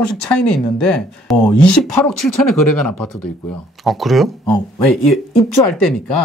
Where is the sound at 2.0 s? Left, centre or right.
Left.